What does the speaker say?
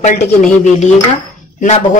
पलट के नहीं बेलिएगा ना बहुत।